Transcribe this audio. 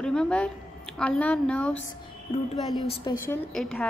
Remember, ulnar nerve's root value is special. It has